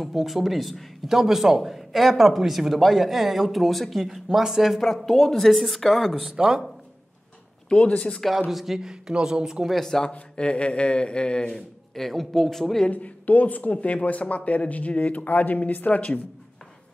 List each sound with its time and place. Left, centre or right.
0.1 s speech: centre
4.0 s a man's voice: centre
4.7 s speech: centre
6.3 s a man's voice: centre
8.5 s a man's voice: centre
9.7 s speech: centre
10.3 s speech: left
11.9 s speech: centre
12.9 s speech: left